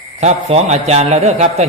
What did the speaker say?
ครับ สองอาจารย์แล้วเด้อครับ แต่